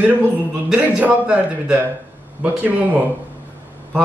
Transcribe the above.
Sinirim bozuldu. Direkt cevap verdi bir de. Bakayım o mu?